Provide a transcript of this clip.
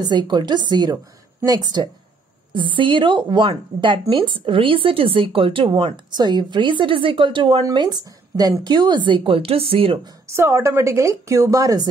Is equal to 0. Next, 0, 1, that means reset is equal to 1. So if reset is equal to 1 means then Q is equal to 0. So automatically Q bar is